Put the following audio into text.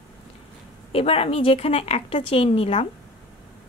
এবার আমি যেখানে একটা চেইন নিলাম।